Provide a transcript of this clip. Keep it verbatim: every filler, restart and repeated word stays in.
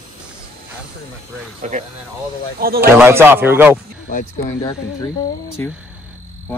I'm pretty much ready. So, Okay. And then all the lights. All the Okay, lights off. Here we go. Lights going dark in three, two, one.